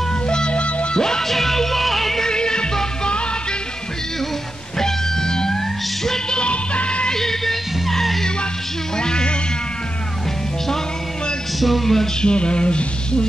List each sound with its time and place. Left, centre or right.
0.3 s music: left
0.9 s music: centre
2.2 s music: centre
4.7 s music: centre
6.3 s music: left
7.2 s music: centre
8.9 s music: centre
11.6 s a sound: centre
12.2 s a sound: left